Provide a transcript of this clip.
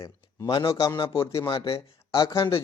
મનોકામના પૂર્તિ માટે અખંડ.